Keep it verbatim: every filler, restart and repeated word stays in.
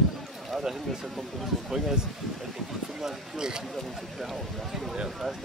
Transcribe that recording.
Ja, da hinten ist der Kompromiss. Und Folge ist, ich denke, fünfunddreißig Kilo, das wiegt aber nicht so schwer aus. Ja. Das heißt,